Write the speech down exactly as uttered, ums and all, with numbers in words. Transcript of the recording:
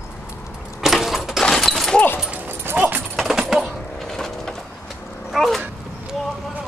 Oh! Oh! Oh! Oh!